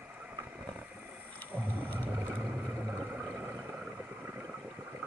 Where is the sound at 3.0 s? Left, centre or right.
Centre.